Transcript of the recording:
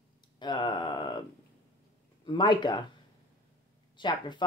Micah chapter